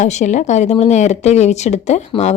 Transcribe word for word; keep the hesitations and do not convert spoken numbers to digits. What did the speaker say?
ആവശ്യമില്ല, കാര്യം നമ്മൾ നേരത്തെ വേവിച്ചെടുത്ത മാവ്.